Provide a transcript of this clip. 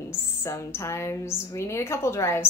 Sometimes we need a couple drives.